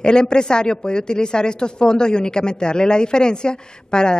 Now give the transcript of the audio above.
El empresario puede utilizar estos fondos y únicamente darle la diferencia para